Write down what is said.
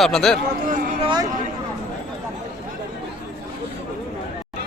আপনাদের?